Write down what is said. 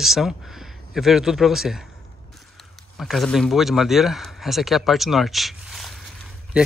Eu vejo tudo pra você. Uma casa bem boa de madeira. Essa aqui é a parte norte. E